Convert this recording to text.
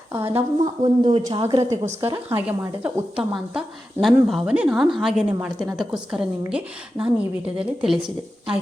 ನಮ್ಮ ಒಂದು ಜಾಗ್ರತೆಗೋಸ್ಕರ ಹಾಗೆ ಮಾಡಿದರೆ ಉತ್ತಮ ಅಂತ ನನ್ನ ಭಾವನೆ. ನಾನು ಹಾಗೇ ಮಾಡ್ತೇನೆ. ಅದಕ್ಕೋಸ್ಕರ ನಿಮಗೆ ನಾನು ಈ ವಿಡಿಯೋದಲ್ಲಿ ತಿಳಿಸಿದೆ. ಆಯಿತಾ?